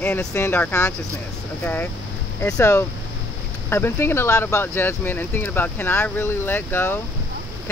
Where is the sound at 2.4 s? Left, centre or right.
Left.